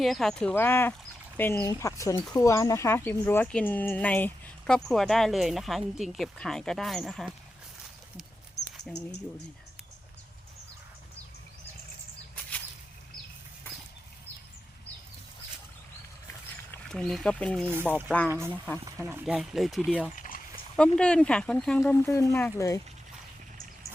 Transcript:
เคค่ะ ถือว่าเป็นผักสวนครัวนะคะ ริมรั้วกินในครอบครัวได้เลยนะคะ จริงๆเก็บขายก็ได้นะคะ อย่างนี้อยู่เลยนะ ตรงนี้ก็เป็นบ่อปลานะคะ ขนาดใหญ่เลยทีเดียว ร่มรื่นค่ะ ค่อนข้างร่มรื่นมากเลย